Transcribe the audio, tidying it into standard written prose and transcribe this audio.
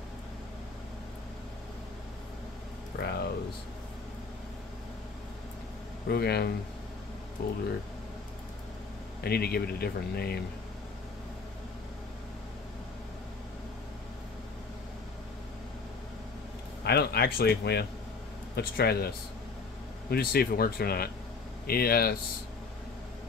Browse. Program folder. I need to give it a different name. I don't actually, well, let's try this. We'll just see if it works or not. Yes.